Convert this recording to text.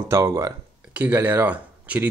Agora. Aqui, galera, ó, tirei.